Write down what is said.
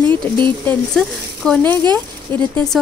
Details ಕೊನೆಗೆ ಇರುತ್ತೆ. So.